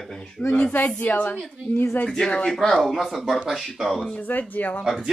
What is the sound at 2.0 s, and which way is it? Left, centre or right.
Speech, centre.